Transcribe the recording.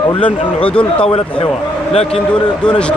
ولا نعودوا لطاوله الحوار، لكن دون جدوى.